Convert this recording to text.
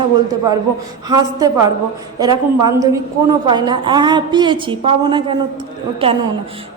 বলতে পারবো, হাসতে পারবো, এরকম বান্ধবী কোনো পাই না। হ্যাঁ পেয়েছি, পাবো না কেন, কেন না।